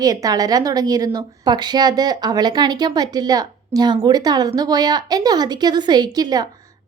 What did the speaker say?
തളരാൻ തുടങ്ങിയിരുന്നു. പക്ഷെ അത് അവളെ കാണിക്കാൻ പറ്റില്ല. ഞാൻ കൂടി തളർന്നു പോയാൽ എന്റെ ആദിക്കത് സഹിക്കില്ല.